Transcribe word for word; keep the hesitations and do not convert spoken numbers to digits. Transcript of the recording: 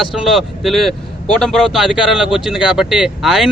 రాష్ట్రంలో తెలుగు కూటమి ప్రభుత్వం అధికారంలోకి వచ్చింది కాబట్టి ఆయన.